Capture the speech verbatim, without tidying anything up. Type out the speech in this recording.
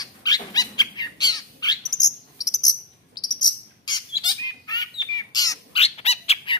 (no speech)